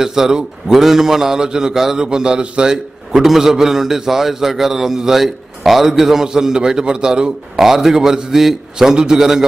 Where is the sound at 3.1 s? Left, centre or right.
Centre.